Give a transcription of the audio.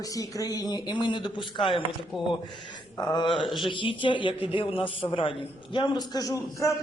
Всій країні, і ми не допускаємо такого жахіття, як іде у нас в Саврані. Я вам розкажу кратко.